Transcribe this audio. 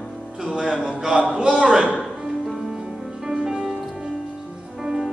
To the Lamb of God. Glory!